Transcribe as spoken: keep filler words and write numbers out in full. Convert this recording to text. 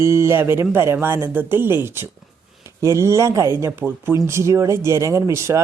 എല്ലാവരും പരമാനന്ദത്തിൽ ലയിച്ചു. എല്ലാം കഴിഞ്ഞപ്പോൾ പുഞ്ചിരിയോടെ ജനകൻ വിശ്വാ.